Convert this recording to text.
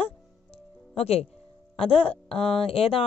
Okay, അത് ഏതാണ്?